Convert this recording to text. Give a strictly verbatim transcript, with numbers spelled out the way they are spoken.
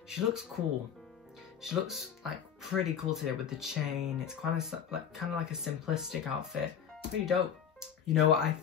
She looks cool. She looks like pretty cool today with the chain. It's kind of like kind of like a simplistic outfit. Pretty dope. You know what I